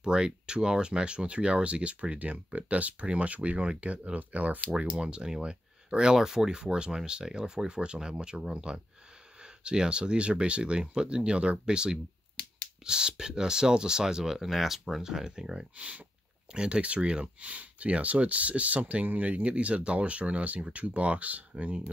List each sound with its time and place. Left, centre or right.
0.0 s speech: right
4.8 s speech: right